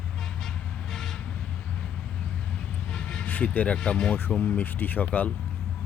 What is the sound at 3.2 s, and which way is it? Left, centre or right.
Speech, left.